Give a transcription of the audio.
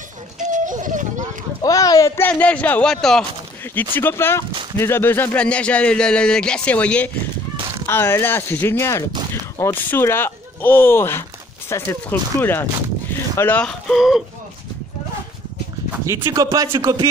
Ouais, il y a plein de neige là, what the? Les petits copains, nous avons besoin de plein de neige, la glace, vous voyez. Ah là là, c'est génial. En dessous là, oh, ça c'est trop cool là. Alors, les petits copains, petits copines.